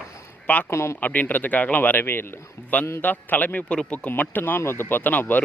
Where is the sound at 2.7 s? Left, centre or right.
Left.